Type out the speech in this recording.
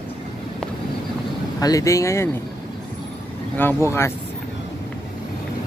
Holiday ngayon eh. Hanggang bukas.